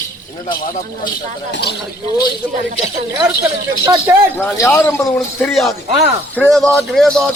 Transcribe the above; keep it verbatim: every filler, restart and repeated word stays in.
என்னடா வாடா போடான்னு பேசுற? ஐயோ, இது மாதிரி கெட்ட நேரத்துல மாட்டேன். நான் யார் என்பது உனக்கு தெரியாது. ஆ. கிரேதா கிரேதா.